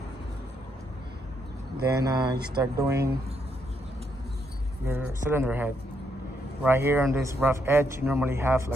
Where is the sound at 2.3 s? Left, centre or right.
Right.